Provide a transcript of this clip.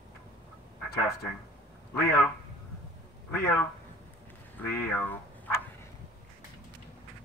Testing. Leo. Leo. Leo.